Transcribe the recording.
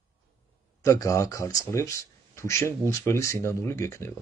და გააქარწყლებს, თუ შენ გულწრფელი სინანული გექნება.